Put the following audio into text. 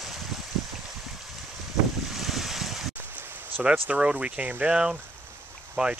So that's the road we came down. My